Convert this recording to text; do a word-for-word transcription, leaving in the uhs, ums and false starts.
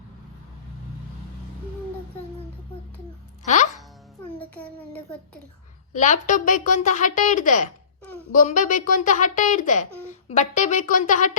ಮುಂದಕ್ಕೆ ಏನಂತ ಗೊತ್ತಿಲ್ಲ. ಹಾ? ಮುಂದಕ್ಕೆ ಏನಂತ ಗೊತ್ತಿಲ್ಲ. ಲ್ಯಾಪ್ಟಾಪ್ ಬೇಕು ಅಂತ ಹಠ ಹಿಡ್ದೆ, ಗೊಂಬೆ ಬೇಕು ಅಂತ ಹಠ ಹಿಡ್ದೆ, ಬಟ್ಟೆ ಬೇಕು ಅಂತ ಹಠ.